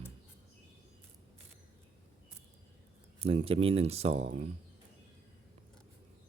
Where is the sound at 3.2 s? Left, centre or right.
Right.